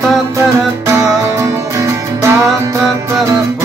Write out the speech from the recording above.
Ba ba da ba, ba ba ba da.